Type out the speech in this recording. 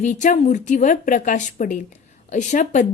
देवीच्या मूर्तीवर प्रकाश पडेल अशा.